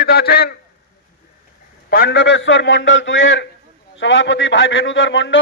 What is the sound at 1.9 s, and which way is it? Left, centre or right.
A man's voice, left.